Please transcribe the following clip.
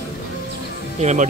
You remember.